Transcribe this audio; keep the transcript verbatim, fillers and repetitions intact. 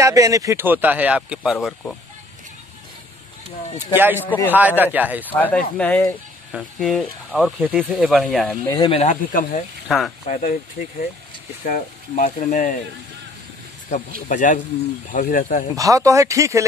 क्या बेनिफिट होता है आपके परवर को? क्या इसको फायदा क्या है इसका? फायदा इसमें है कि और खेती से ये बढ़िया है, मेरे मेहनत भी कम है, हाँ, फायदा भी ठीक है। इसका मार्केट में इसका बाजार भाव भी रहता है। भाव तो है ठीक है।